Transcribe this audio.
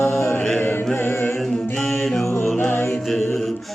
Mendil olaydın.